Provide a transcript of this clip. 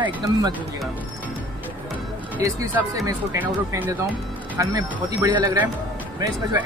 एकदम भी मत भूलिएगा। टेस्ट के हिसाब से मैं इसको 10 आउट ऑफ 10 देता हूँ। खाने में बहुत ही बढ़िया लग रहा है। मैं इसका जो